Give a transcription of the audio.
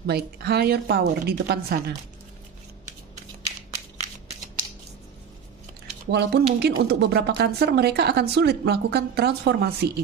Baik, higher power di depan sana. Walaupun mungkin untuk beberapa Cancer mereka akan sulit melakukan transformasi.